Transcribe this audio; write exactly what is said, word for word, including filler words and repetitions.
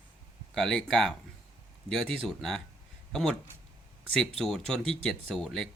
กับเลข เก้า เยอะที่สุดนะ ทั้งหมด สิบ สูตรชนที่ เจ็ด สูตรเลข